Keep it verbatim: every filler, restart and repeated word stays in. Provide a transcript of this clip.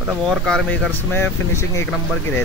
मतलब और car makers में फिनिशिंग एक नंबर की रहती।